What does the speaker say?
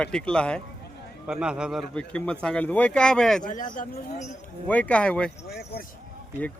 टिकला आहे. 50,000 रुपये किंमत सांगायला. वय काय आहे भैयाचं? वय काय आहे वय? एक.